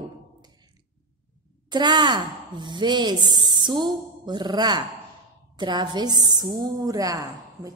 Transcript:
Travessura, travessura.